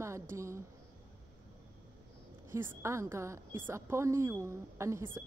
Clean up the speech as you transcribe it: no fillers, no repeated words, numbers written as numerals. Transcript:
His anger is upon you and his